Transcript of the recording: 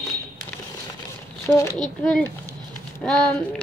So it will.